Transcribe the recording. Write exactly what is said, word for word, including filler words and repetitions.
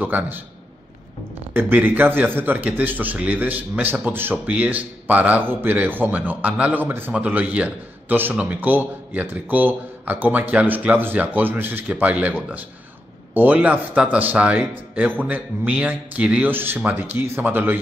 Το κάνεις. Εμπειρικά διαθέτω αρκετές ιστοσελίδες μέσα από τις οποίες παράγω περιεχόμενο ανάλογα με τη θεματολογία, τόσο νομικό, ιατρικό, ακόμα και άλλους κλάδους διακόσμησης και πάει λέγοντας. Όλα αυτά τα site έχουν μία κυρίως σημαντική θεματολογία.